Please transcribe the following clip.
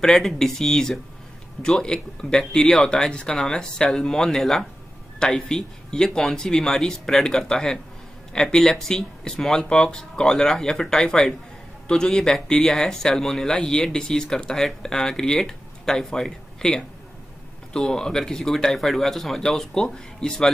Spread disease, जो एक bacteria होता है जिसका नाम है सैल्मोनेला टाइफी, ये कौन सी बीमारी स्प्रेड करता है? Epilepsy, small pox, cholera या फिर टाइफाइड। तो जो ये बैक्टीरिया है सैल्मोनेला, ये डिसीज करता है क्रिएट टाइफाइड, ठीक है। तो अगर किसी को भी टाइफाइड हुआ है तो समझ जाओ उसको इस वाले।